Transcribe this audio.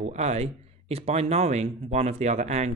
A is by knowing one of the other angles.